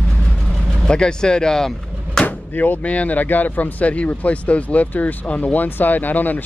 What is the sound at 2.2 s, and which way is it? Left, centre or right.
Speech, left.